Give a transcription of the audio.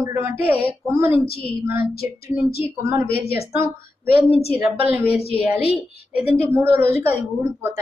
ఉండడం అంటే కొమ్మ నుంచి, మనం చెట్టు నుంచి కొమ్మను వేరు చేస్తాం, వేరు నుంచి రెబ్బల్ని వేరు చేయాలి, లేదంటే మూడో రోజుకి అది ఊడిపోతాయి.